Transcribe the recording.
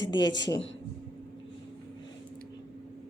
দিয়েছি।